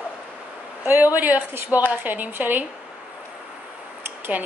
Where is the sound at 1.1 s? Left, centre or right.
Right.